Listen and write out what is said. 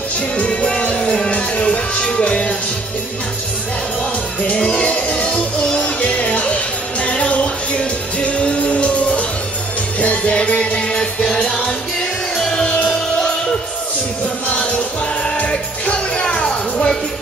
You wear, what you wear, ooh, ooh, yeah. No matter what you do, 'cause everything is good on you. Supermodel work, Cover girl, work it.